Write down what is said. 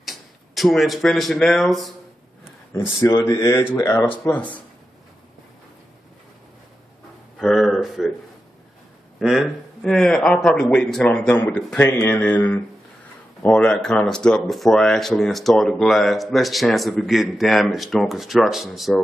2-inch finishing nails and seal the edge with Aluxplus. Perfect. And yeah, I'll probably wait until I'm done with the painting and all that kind of stuff before I actually install the glass. Less chance of it getting damaged during construction. So.